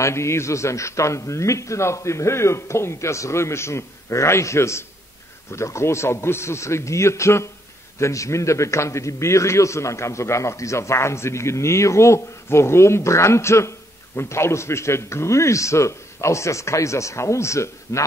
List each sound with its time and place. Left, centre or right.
0.0 s a man's voice: left